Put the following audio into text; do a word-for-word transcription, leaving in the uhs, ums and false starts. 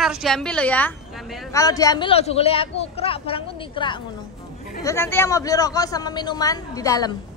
Harus diambil loh ya. Diambil. Kalau diambil loh jugule aku kerak barangku dikerak ngono. Terus nanti yang mau beli rokok sama minuman di dalam.